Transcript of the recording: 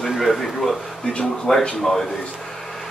Than you have in your digital collection nowadays.